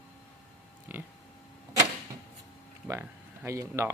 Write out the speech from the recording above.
បាទហើយយើងដក។